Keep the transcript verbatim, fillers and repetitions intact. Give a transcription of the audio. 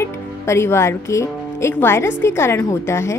परिवार के एक वायरस के कारण होता है।